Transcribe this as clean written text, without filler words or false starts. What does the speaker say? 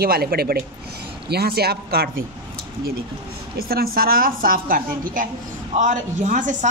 ये वाले बड़े बड़े यहाँ से आप काट दें, ये देखिए इस तरह सारा साफ़ कर दें, ठीक है। और यहाँ से।